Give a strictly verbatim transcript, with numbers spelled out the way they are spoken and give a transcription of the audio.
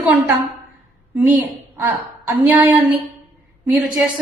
ఎదుర్కొంటాం. మీ ఆ, అన్యాయాన్ని మీరు చేస్తున్న.